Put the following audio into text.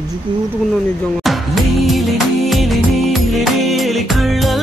కూతుకున్నావు నిజంగా. నీలి నీలి నీలి నీలి కళ్ళ.